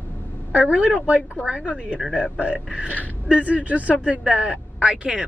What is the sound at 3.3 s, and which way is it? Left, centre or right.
Speech, right.